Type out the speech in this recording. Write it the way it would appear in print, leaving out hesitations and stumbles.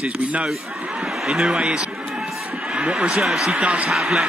We know Inoue is and what reserves he does have left.